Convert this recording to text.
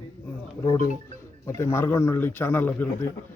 Road ಮತ್ತು ಮಾರ್ಗೋನಹಳ್ಳಿ channel ಅಭಿವೃದ್ಧಿ.